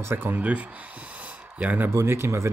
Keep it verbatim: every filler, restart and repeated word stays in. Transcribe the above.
cinquante-deux. Il y a un abonné qui m'avait